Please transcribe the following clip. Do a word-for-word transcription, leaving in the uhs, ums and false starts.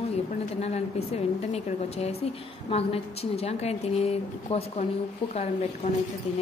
ఎప్పుడైనా తినాలనిపిస్తే వెంటనే ఇక్కడికి వచ్చేసి మాకు నచ్చిన జాంకాయని తినే కోసుకొని ఉప్పు కారం పెట్టుకొని అయితే తినే.